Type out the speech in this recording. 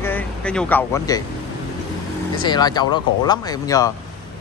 Cái nhu cầu của anh chị. Cái xe Lai Châu nó khổ lắm, em nhờ.